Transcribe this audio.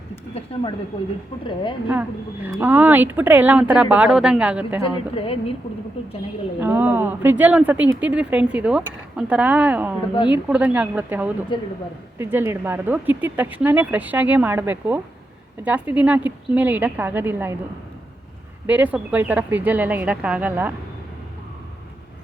ಕಿತ್ತಿದ ತಕ್ಷಣ ಮಾಡಬೇಕು. ಇದು ಇಟ್ಬಿಟ್ರೆ ನೀರು ಕುಡಿದ್ಬಿಟ್ಟು. ಹಾಂ, ಇಟ್ಬಿಟ್ರೆ ಎಲ್ಲ ಒಂಥರ ಬಾಡೋದಂಗೆ ಆಗುತ್ತೆ. ಹೌದು. ಇಟ್ಟರೆ ನೀರು ಕುಡಿದ್ಬಿಟ್ಟು ಚೆನ್ನಾಗಿರಲ್ಲ. ಹಾಂ, ಫ್ರಿಜ್ಜಲ್ಲಿ ಒಂದು ಸತಿ ಇಟ್ಟಿದ್ವಿ ಫ್ರೆಂಡ್ಸ್, ಇದು ಒಂಥರ ನೀರು ಕುಡ್ದಂಗೆ ಆಗ್ಬಿಡುತ್ತೆ. ಹೌದು. ಫ್ರಿಜ್ಜಲ್ಲಿ ಇಡಬಾರ್ದು. ಫ್ರಿಜ್ಜಲ್ಲಿ ಇಡಬಾರ್ದು. ಕಿತ್ತಿದ ತಕ್ಷಣವೇ ಫ್ರೆಶ್ ಆಗೇ ಮಾಡಬೇಕು. ಜಾಸ್ತಿ ದಿನ ಕಿತ್ತ ಮೇಲೆ ಇಡೋಕ್ಕಾಗೋದಿಲ್ಲ ಇದು. ಬೇರೆ ಸೊಪ್ಪುಗಳ ಥರ ಫ್ರಿಜ್ಜಲ್ಲೆಲ್ಲ ಇಡೋಕ್ಕಾಗಲ್ಲ.